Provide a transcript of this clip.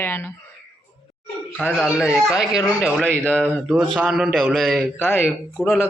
काय चाललंय? काय करून ठेवलंय इथं? दूध सांडून ठेवलंय. काय कुठं?